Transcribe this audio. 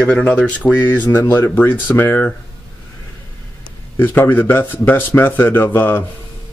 Give it another squeeze and then let it breathe some air. Is probably the best method of